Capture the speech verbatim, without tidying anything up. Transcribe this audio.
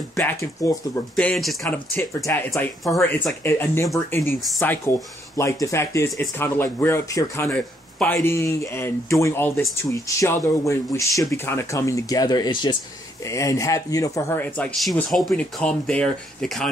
Back and forth, the revenge is kind of tit for tat. It's like, for her, it's like a, a never-ending cycle. Like, the fact is, it's kind of like we're up here kind of fighting and doing all this to each other when we should be kind of coming together. It's just, and have, you know, for her, it's like she was hoping to come there to kind